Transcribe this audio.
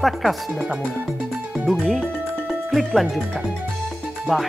Tangkas datamuna. Dung i, klik lanjutkan. Ba.